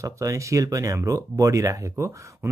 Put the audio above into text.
सक्छ अनि सेल पनि हाम्रो बढिराखेको हुन।